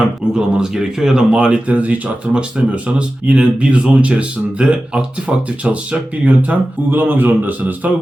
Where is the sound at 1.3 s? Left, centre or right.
Right.